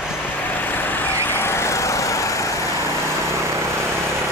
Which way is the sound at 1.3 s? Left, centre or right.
Left.